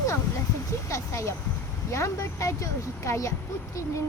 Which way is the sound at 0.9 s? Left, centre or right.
Left.